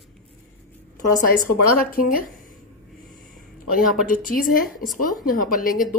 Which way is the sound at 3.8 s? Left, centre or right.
Left.